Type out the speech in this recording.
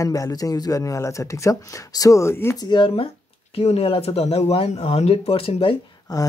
Value चाहिँ use गर्नेवाला छ, ठिक छ। सो इच इयरमा के हुनेवाला छ त भन्दा 100% बाई।